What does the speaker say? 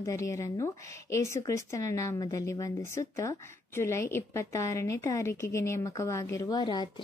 ಸಹೋದರಿಯರನ್ನು ಯೇಸುಕ್ರಿಸ್ತನ ನಾಮದಲ್ಲಿ ವಂದಿಸುತ್ತಾ ಜುಲೈ 26ನೇ ತಾರೀಕಿಗೆ ನೇಮಕವಾಗಿರುವ ರಾತ್ರಿ.